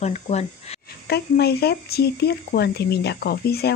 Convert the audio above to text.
Phần quần, cách may ghép chi tiết quần thì mình đã có video.